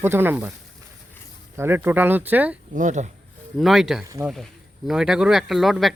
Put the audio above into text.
প্রথম নাম্বার। তাহলে টোটাল হচ্ছে নয়টা। নয়টা। নয়টা। নয়টা গরু একটা লট বা।